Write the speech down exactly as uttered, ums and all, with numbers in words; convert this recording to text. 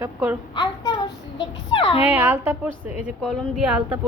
Makeup করো। আলতা বসে দেখছো? হ্যাঁ, আলতা পড়ছে, এই যে কলম দিয়ে আলতা।